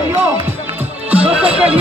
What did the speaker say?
Yo no sé qué.